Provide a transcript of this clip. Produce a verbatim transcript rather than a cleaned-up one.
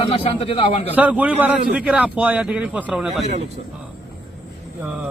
शांततेचं आवाहन करतो. सर, गोळीबाराची देखील अफवा या ठिकाणी पसरवण्यात आली.